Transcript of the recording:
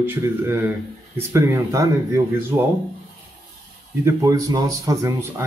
experimentar, né, ver o visual, e depois nós fazemos a